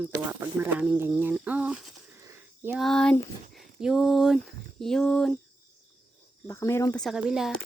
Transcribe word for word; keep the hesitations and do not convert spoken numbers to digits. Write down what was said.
Tuwa pag maraming ganyan. Oh. Yan. Yun. Yun. Baka mayroon pa sa kabila.